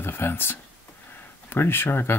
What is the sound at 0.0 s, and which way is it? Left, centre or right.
Speech, left.